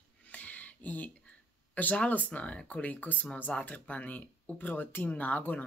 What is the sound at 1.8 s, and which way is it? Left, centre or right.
Speech, left.